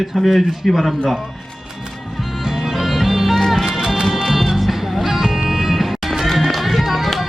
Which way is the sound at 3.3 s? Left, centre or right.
Centre.